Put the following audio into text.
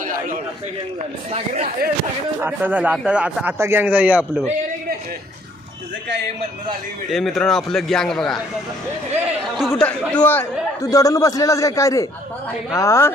आता झालं, आता आता आता गँग जाई आपलं बघ. हे मित्रांनो, आपलं गँग बघा. तू कुठं, तू तू दडून बसलेलास काय काय रे? हा.